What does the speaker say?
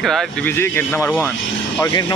रहा है DBG gate number 1 और गेट।